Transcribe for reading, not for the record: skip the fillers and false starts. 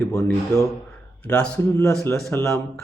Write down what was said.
বর্ণিত, রাসূলুল্লাহ সাল্লাল্লাহু আলাইহি সাল্লাম।